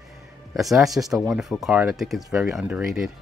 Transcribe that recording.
That's just a wonderful card. I think it's very underrated.